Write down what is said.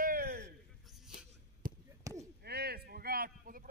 Isso, gato.